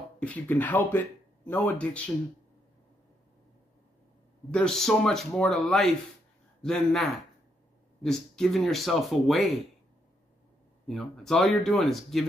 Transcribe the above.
If you can help it, no addiction. There's so much more to life than that. Just giving yourself away. You know, that's all you're doing is giving.